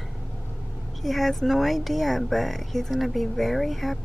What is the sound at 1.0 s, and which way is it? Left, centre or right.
Speech, centre.